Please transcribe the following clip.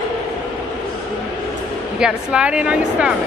You got to slide in on your stomach.